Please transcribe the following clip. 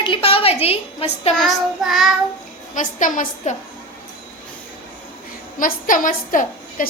वाटली पावभाजी? मस्त मस्त मस्त मस्त मस्त मस्त.